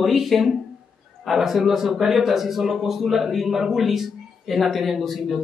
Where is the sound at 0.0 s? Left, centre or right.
Centre.